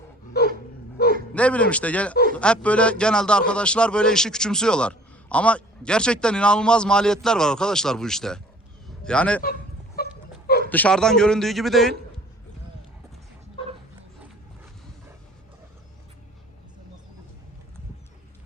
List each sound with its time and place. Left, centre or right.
0.4 s dog: left
1.3 s a man's voice: centre
9.4 s a sound: left
10.7 s a man's voice: centre